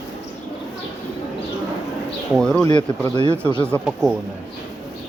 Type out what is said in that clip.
Ой, рулети продаються вже запаковані.